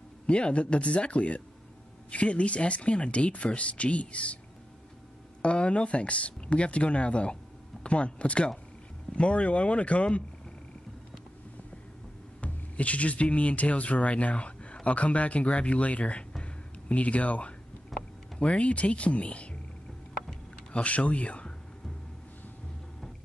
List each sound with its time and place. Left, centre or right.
0.3 s speech: left
5.4 s speech: left
12.4 s speech: left
16.3 s a sound: left
17.9 s a sound: centre
18.4 s speech: left
20.7 s speech: left